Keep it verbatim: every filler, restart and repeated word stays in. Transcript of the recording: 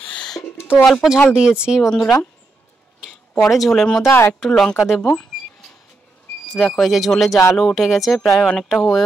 তো অল্প ঝাল দিয়েছি বন্ধুরা, পরে ঝোলের মধ্যে আর একটু লঙ্কা দেবো। দেখো এই যে ঝোলে জালও উঠে গেছে, প্রায় অনেকটা হয়ে।